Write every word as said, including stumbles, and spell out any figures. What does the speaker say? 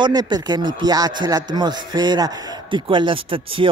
Perché mi piace l'atmosfera di quella stazione.